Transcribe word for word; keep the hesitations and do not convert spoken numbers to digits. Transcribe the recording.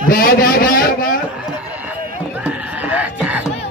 वाह वाह वाह।